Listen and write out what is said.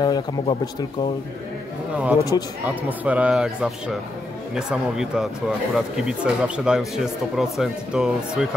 jaka mogła być, tylko było czuć? Atmosfera jak zawsze niesamowita, to akurat kibice zawsze dają się 100% i to słychać.